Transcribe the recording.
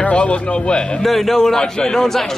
If I wasn't aware. No, no one's actually.